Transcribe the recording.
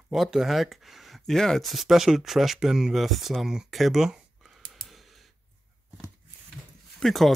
What the heck? Yeah, it's a special trash bin with some cable. Because